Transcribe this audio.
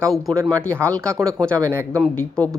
উপরের মাটি হালকা করে খোঁচাবেন, একদম ডিপ।